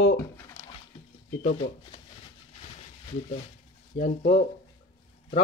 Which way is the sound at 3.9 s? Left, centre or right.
Left.